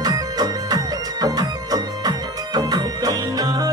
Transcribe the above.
(no speech)